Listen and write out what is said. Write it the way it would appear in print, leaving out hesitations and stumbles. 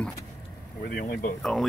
We're the only boat. Only.